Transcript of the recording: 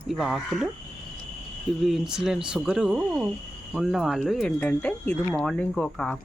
ఇవి ఆకులు. ఇవి ఇన్సులిన్ షుగరు ఉన్నవాళ్ళు ఏంటంటే ఇది మార్నింగ్ ఒక ఆకు.